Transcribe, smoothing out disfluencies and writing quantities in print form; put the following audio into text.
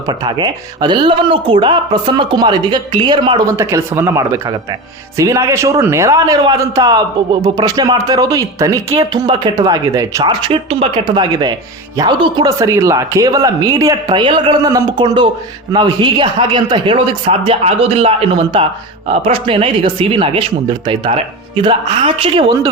ಸಂಬಂಧಪಟ್ಟ ಹಾಗೆ ಅದೆಲ್ಲವನ್ನೂ ಕೂಡ ಪ್ರಸನ್ನ ಕುಮಾರ್ ಇದೀಗ ಕ್ಲಿಯರ್ ಮಾಡುವಂತ ಕೆಲಸವನ್ನ ಮಾಡಬೇಕಾಗತ್ತೆ. ಸಿ.ವಿ. ನಾಗೇಶ್ ಅವರು ನೇರವಾದಂಥ ಪ್ರಶ್ನೆ ಮಾಡ್ತಾ ಇರೋದು, ಈ ತನಿಖೆ ತುಂಬಾ ಕೆಟ್ಟದಾಗಿದೆ, ಚಾರ್ಜ್ ಶೀಟ್ ತುಂಬಾ ಕೆಟ್ಟದಾಗಿದೆ, ಯಾವುದೂ ಕೂಡ ಸರಿ ಇಲ್ಲ, ಕೇವಲ ಮೀಡಿಯಾ ಟ್ರಯಲ್ಗಳನ್ನು ನಂಬಿಕೊಂಡು ನಾವು ಹೀಗೆ ಹಾಗೆ ಅಂತ ಹೇಳೋದಕ್ಕೆ ಸಾಧ್ಯ ಆಗೋದಿಲ್ಲ ಎನ್ನುವಂಥ ಪ್ರಶ್ನೆಯನ್ನ ಇದೀಗ ಸಿ.ವಿ. ನಾಗೇಶ್ ಮುಂದಿಡ್ತಾ ಇದ್ದಾರೆ. ಇದರ ಆಚೆಗೆ ಒಂದು.